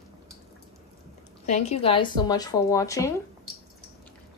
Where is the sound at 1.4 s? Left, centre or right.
Centre.